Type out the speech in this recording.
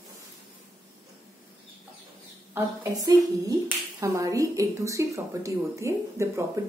अब ऐसे ही हमारी एक दूसरी प्रॉपर्टी होती है, the property.